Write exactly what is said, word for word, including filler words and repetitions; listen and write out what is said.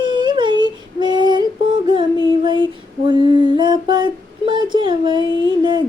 నీవై వేల్పుగమివై ఉల్ల పద్మజవైన.